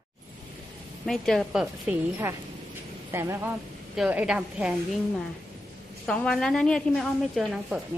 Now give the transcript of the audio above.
ไม่เจอเปิดสีค่ะ แต่แม่อ้อมเจอไอ้ดำแทนวิ่งมา2 วันแล้วนะเนี่ยที่แม่อ้อมไม่เจอนางเปิดเนี่ย